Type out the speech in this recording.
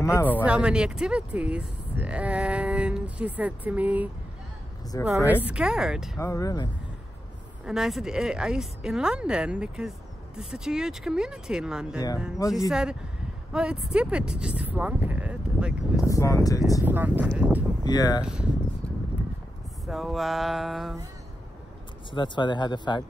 It's so many activities. And she said to me, well, we're scared. Oh, really? And I said, are you in London? Because there's such a huge community in London. Yeah. And she said, well, it's stupid to just flunk it. Like, flaunt it. Flaunt it. Yeah. So that's why they had the fact.